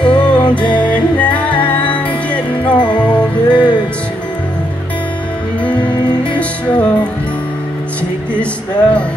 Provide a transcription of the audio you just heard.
Older now, getting older too. So take this love.